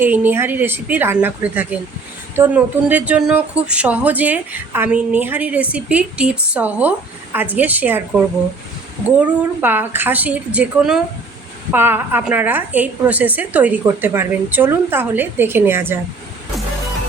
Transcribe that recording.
এই নেহারি রেসিপি রান্না করে থাকেন। তো নতুনদের জন্য খুব সহজে আমি নেহারি রেসিপি টিপস সহ আজকে শেয়ার করব। গরুর বা খাসির যে কোনো পা আপনারা এই প্রসেসে তৈরি করতে পারবেন। চলুন তাহলে দেখে নেওয়া যাক।